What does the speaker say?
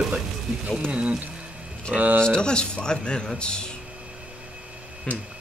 But you can't. But still has 5 mana. That's.